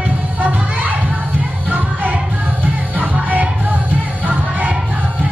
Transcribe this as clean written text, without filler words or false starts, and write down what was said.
Pokoke.